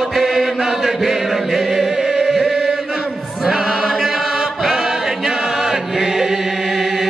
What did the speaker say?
Над Берлином знамя подняли.